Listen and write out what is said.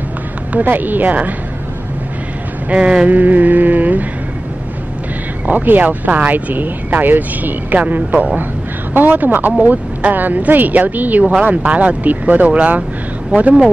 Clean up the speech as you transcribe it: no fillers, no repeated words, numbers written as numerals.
好得意啊！我屋企有筷子，但係要匙羹噃。哦，同埋我冇，即係有啲要可能擺落碟嗰度啦，我都冇。